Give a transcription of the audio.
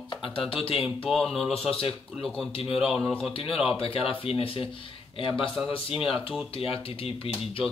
A tanto tempo, non lo so se lo continuerò o non lo continuerò, perché alla fine se è abbastanza simile a tutti gli altri tipi di giochi.